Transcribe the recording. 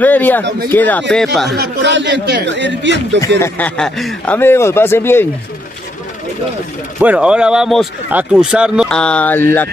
Feria queda Pepa. Hirviendo. Amigos, pasen bien. Bueno, ahora vamos a cruzarnos a la